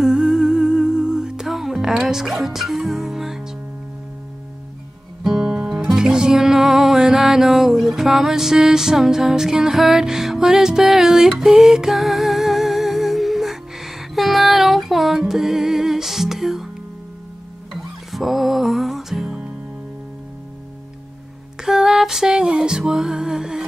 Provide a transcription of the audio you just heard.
Don't ask for too much, 'cause you know and I know the promises sometimes can hurt what has barely begun. And I don't want this to fall through. Collapsing is what.